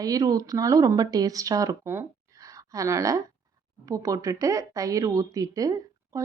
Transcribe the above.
தயிர் ஊற்றினாலும் ரொம்ப டேஸ்ட்டாக இருக்கும். அதனால் உப்பு போட்டுட்டு தயிர் ஊற்றிட்டு.